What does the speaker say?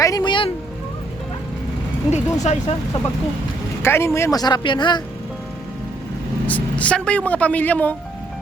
Kainin mo yan. Hindi, doon sa isa, sa bag ko. Kainin mo yan, masarap yan ha. Saan ba yung mga pamilya mo?